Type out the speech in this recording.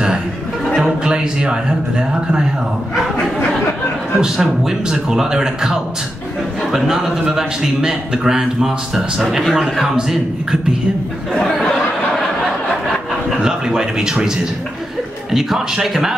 They're all glazy-eyed. Hello there, how can I help? They're all so whimsical, like they're in a cult. But none of them have actually met the Grand Master, so anyone that comes in, it could be him. Lovely way to be treated. And you can't shake them out.